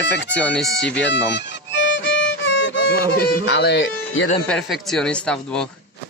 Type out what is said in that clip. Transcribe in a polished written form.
Perfekcionisti v jednom. Ale jeden perfekcionista v dvoch.